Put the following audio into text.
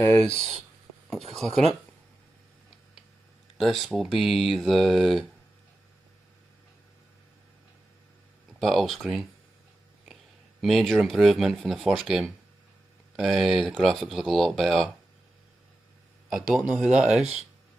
Is, let's click on it. This will be the battle screen. Major improvement from the first game. The graphics look a lot better. I don't know who that is.